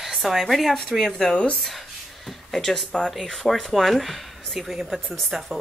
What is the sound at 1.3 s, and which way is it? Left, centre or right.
Speech, left.